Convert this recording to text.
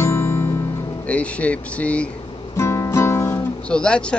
A shape C. So that's